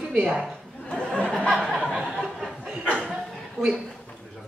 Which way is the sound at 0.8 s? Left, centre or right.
Centre.